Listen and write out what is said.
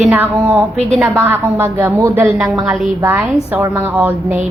Pwede na bang akong mag-model ng mga Levi's or mga Old Navy?